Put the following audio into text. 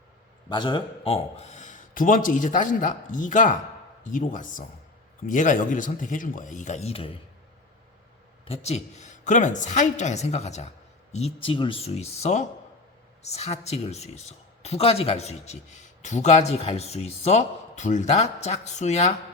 맞아요? 어. 두 번째 이제 따진다. 2가 2로 갔어. 그럼 얘가 여기를 선택해 준 거야. 2가 2를. 됐지? 그러면 4 입장에 생각하자. 2 찍을 수 있어? 4 찍을 수 있어. 두 가지 갈 수 있지. 두 가지 갈 수 있어. 둘 다 짝수야.